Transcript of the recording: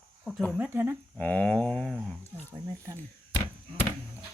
ก็เธอเม็ดนะ อ๋อ เออไปไม่ทัน